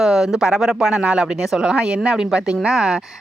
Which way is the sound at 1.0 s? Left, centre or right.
Right.